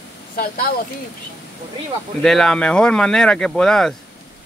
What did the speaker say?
Saltado así, por arriba, por De la mejor manera que puedas.